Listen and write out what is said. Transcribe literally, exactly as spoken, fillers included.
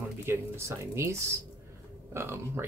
I'm gonna be getting to sign these um, right.